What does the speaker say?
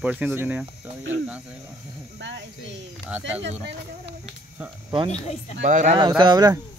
Por ciento tiene ya. Todavía alcanza, digo. Va, Ah, está duro. ¿Pon? Va a agarrar la usted va a hablar.